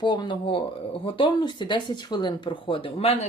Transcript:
повного готовності 10 хвилин проходить. У мене